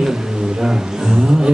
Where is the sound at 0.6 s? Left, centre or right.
Centre.